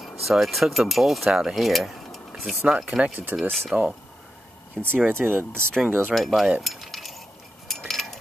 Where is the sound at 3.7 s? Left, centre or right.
Centre.